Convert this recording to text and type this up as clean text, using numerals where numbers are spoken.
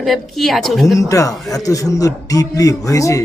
কি আছে ওষুধে? ঘুমটা এত সুন্দর ডিপলি হয়েছে।